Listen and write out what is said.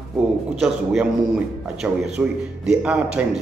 Or kuchazouya mumwe achauya. So there are times.